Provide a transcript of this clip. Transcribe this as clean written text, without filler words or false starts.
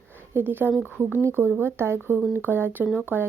এদিকে আমি ঘুগনি করব, তাই ঘুগনি করার জন্য কড়াই।